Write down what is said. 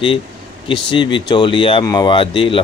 कि किसी बिचौलिया मवादी।